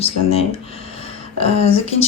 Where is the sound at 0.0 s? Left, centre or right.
Centre.